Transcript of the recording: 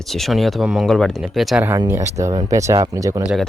শনি অথবা মঙ্গলবার দিনে পেঁচার হাড় নিয়ে আসতে হবে। পেঁচা আপনি যে কোনো জায়গা।